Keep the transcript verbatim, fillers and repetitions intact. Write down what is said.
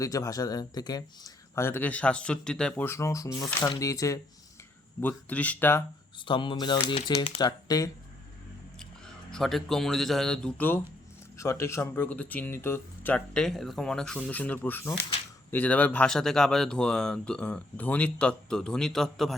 দিয়েছে ভাষা থেকে ভাষা থেকে সাতষট্টিটা প্রশ্ন, শূন্যস্থান দিয়েছে বত্রিশটা, স্তম্ভ মেলাও দিয়েছে চারটে, সঠিক ক্রম অনুযায়ী দুটো, সঠিক সম্পর্কিত চিহ্নিত চারটে, এরকম অনেক সুন্দর সুন্দর প্রশ্ন দিয়েছে। তারপর ভাষা থেকে আবার ধ্বনিতত্ত্ব, ধ্বনিতত্ত্ব।